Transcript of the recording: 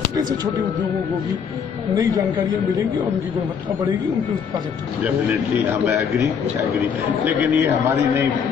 छोटे से छोटे उद्योगों को भी नई जानकारियां मिलेंगी और उनकी गुणवत्ता बढ़ेगी, उनकी उत्पादकता। डेफिनेटली हम एग्री, लेकिन ये हमारी नहीं।